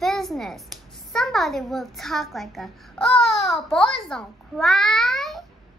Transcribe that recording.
Business. Somebody will talk like a, "Oh, boys don't cry."